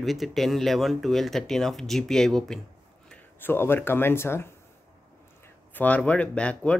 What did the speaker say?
With 10, 11, 12, 13 of GPIO pin. So our commands are forward, backward.